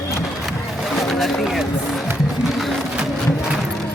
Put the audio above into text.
Nothing else.